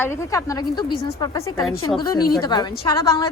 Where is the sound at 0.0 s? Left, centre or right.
Centre.